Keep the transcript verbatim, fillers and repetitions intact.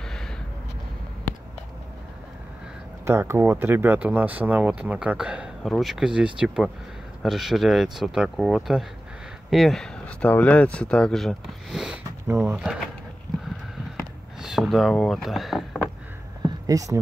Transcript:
Так, вот, ребят, у нас она вот она как ручка здесь типа расширяется вот так вот. И вставляется также вот сюда вот. И снимается.